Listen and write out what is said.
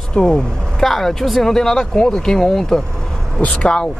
Cara, tipo assim, não tem nada contra quem monta os carros.